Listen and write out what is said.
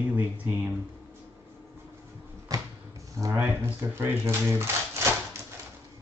D-League team. All right, Mr. Frazier, babe.